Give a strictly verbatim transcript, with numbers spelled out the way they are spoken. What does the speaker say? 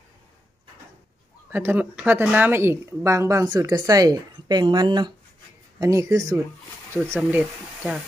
พัฒนาพัฒนามาอีกบางบางสูตรก็ใส่แป้งมันเนาะ อันนี้คือสูตรสูตรสำเร็จจาก